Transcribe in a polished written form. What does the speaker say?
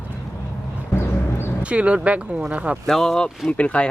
ชื่อรถแบ็คโฮนะครับ แล้วมึงเป็นใคร